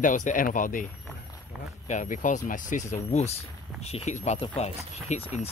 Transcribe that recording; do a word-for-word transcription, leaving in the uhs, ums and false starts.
That was the end of our day. Uh-huh. Yeah, because my sis is a wuss. She hates butterflies. She hates insects.